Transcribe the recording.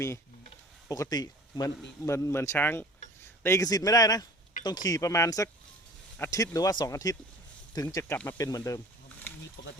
มี ปกติเหมือนช้าง แต่เอกสิทธิ์ไม่ได้นะ ต้องขี่ประมาณสัก อาทิตย์หรือว่า2 อาทิตย์ถึงจะกลับมาเป็นเหมือนเดิม มีปกติ